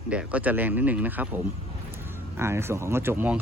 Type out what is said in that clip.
แดดก็จะแรงนิดนึงนะครับผม ในส่วนของกระจกมอง